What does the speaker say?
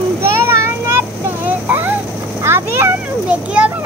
अभी हम वीडियो।